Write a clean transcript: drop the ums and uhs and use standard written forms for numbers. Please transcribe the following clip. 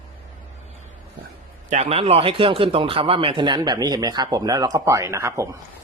จากนั้นรอให้เครื่องขึ้นตรงคำว่า maintenance แบบนี้เห็นไหมครับผมแล้วเราก็ปล่อยนะครับผม